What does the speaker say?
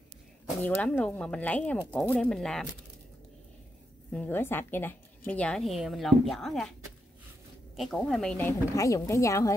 Nhiều lắm luôn mà mình lấy ra một củ để mình làm. Mình rửa sạch vậy nè. Bây giờ thì mình lột vỏ ra. Cái củ khoai mì này mình phải dùng cái dao hơi.